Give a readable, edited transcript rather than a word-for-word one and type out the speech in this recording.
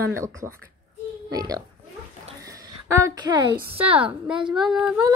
Little clock. There you go. Okay, so there's Voila.